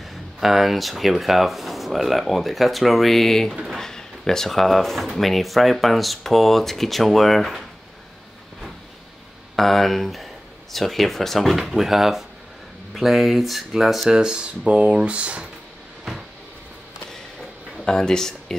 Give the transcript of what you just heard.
And so here we have all the cutlery. We also have many fry pans, pots, kitchenware. And so here, for example, we have plates, glasses, bowls, and this is